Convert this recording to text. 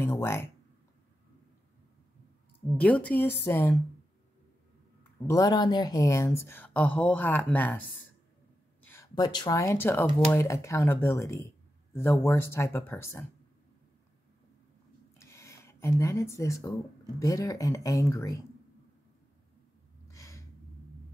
Away. Guilty as sin, blood on their hands, a whole hot mess. But trying to avoid accountability, the worst type of person. And then it's this, oh, bitter and angry.